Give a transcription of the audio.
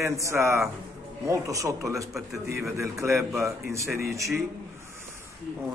Molto sotto le aspettative del club in Serie C.